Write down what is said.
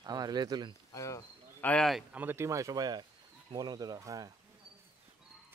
আমার লে তুলেন। আয় আয়, আমাদের টিম আয়, সবাই আয়, মোবাইলের মধ্যে। হ্যাঁ।